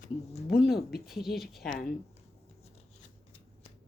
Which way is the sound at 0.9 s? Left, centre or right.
Centre.